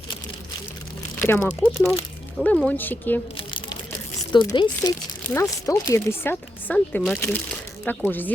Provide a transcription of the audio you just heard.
Прямокутно лимончики 110 на 150 сантиметрів. Також зі